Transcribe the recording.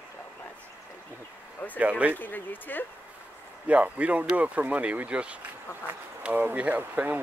So much. Thank you. Also, you're making the YouTube? Yeah, we don't do it for money. We just, we have family.